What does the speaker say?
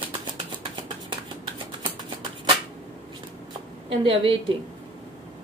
And they are waiting.